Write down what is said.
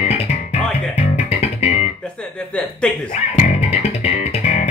I like that. That's that thickness.